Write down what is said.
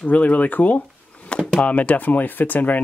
Really, really cool. It definitely fits in very